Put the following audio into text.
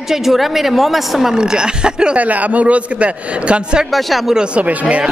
جای جوره می‌ره، ما هستم اونجا. همون روز که کنسرت باشه، همون روز صبحش می‌ره.